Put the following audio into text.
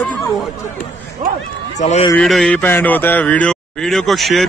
चलो ये वीडियो यहीं पे एंड होता है। वीडियो को शेयर।